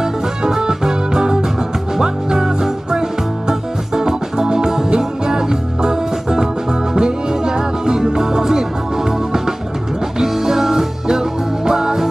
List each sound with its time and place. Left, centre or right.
0.0 s music: centre
2.0 s music: centre